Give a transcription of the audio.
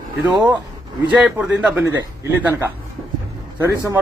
ಇದು ವಿಜಯಪುರದಿಂದ ಬಂದಿದೆ ಇಲ್ಲಿ ತನಕ. ಸರಿಸುಮಾರು.